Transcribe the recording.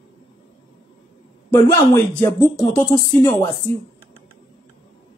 Pẹ̀lú àwọn Ìjẹ̀bú kan tó tún senior Wàsíù.